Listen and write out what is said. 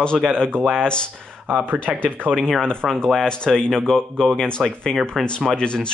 Also got a glass protective coating here on the front glass to, you know, go against like fingerprint smudges and